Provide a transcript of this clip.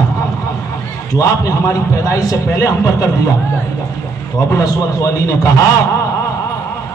जो आपने हमारी पैदाइश से पहले हम पर कर दिया। तो अबुल अस्वद दुअली ने कहा।